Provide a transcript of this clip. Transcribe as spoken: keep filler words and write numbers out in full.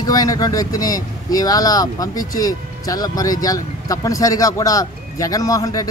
అయినటువంటి వ్యక్తిని ఈవేళ పంపించి చల్ల మరి జ తప్పనిసరిగా కూడా జగన్మోహన్ రెడ్డి.